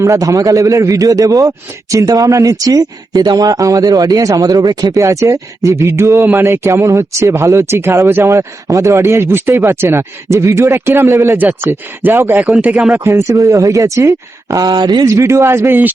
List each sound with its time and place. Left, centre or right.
0.0 s a man's voice: right
5.3 s speech: right
9.0 s speech: right
12.4 s speech: centre
13.1 s speech: right
14.6 s speech: right
15.0 s speech: right